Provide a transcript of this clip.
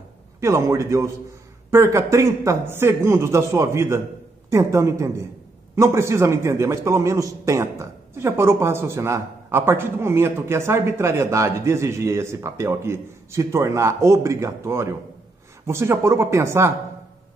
Pelo amor de Deus, perca 30 segundos da sua vida tentando entender. Não precisa me entender, mas pelo menos tenta. Você já parou para raciocinar? A partir do momento que essa arbitrariedade de exigir esse papel aqui se tornar obrigatório, você já parou para pensar?